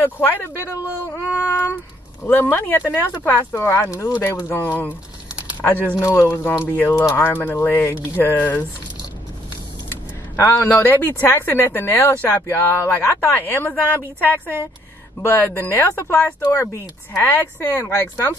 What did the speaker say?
Quite a bit of little money at the nail supply store. I knew they was going, I just knew it was going to be a little arm and a leg because I don't know, they be taxing at the nail shop, y'all. Like, I thought Amazon be taxing, but the nail supply store be taxing. Like, some